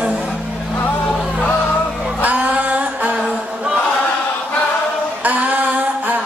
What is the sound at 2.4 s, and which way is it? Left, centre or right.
Music, right.